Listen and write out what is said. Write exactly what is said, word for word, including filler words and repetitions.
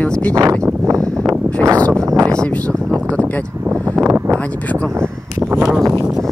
Велосипеде ехать шесть часов, шесть-семь часов, ну кто-то пять, а они пешком по морозу.